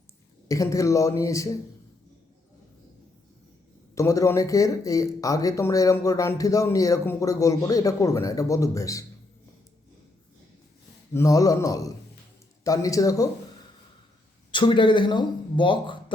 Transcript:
এখান থেকে ল নিয়েছে। তোমাদের অনেকের এই আগে তোমরা এরকম করে ডান্ঠি দাও, নিয়ে এরকম করে গোল করে, এটা করবে না, এটা বদভ্যাস। নল নল। তার নিচে দেখো ছবিটাকে দেখে নাও, বক।